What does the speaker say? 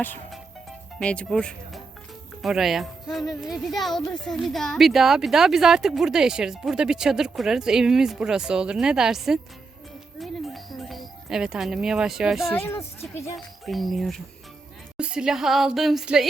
Mecbur oraya. Sonra bir daha olursa bir daha. Bir daha bir daha biz artık burada yaşarız. Burada bir çadır kurarız. Evimiz burası olur. Ne dersin? Öyle mi gitmem gerek? Evet annem, yavaş yavaş yürü. Dağa nasıl çıkacağım? Bilmiyorum. Bu silahı aldığım silah.